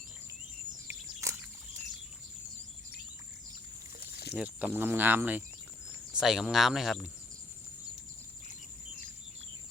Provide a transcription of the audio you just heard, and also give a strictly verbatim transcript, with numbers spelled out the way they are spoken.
นี่กำงามๆเลย ใส่งามๆเลยครับนี่